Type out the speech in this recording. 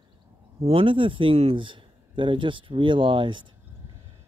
One of the things that I just realized